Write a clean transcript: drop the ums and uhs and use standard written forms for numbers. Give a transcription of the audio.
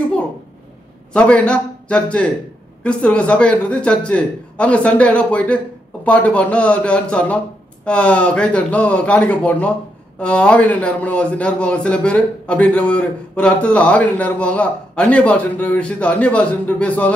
போகிறோம். சபைன்னா சர்ச்சு, கிறிஸ்தவ சபைன்றது சர்ச்சு. அங்கே சண்டேனா போயிட்டு பாட்டு பாடணும், டான்ஸ் ஆடணும், கை தட்டணும், காணிக்க போடணும், ஆவியில நிரம்பணும் நிரம்புவாங்க சில பேர் அப்படின்ற ஒரு அர்த்தத்தில் ஆவியில நிரம்புவாங்க. அந்நிய பாஷைன்ற விஷயத்தை அந்நிய பாஷை என்று பேசுவாங்க.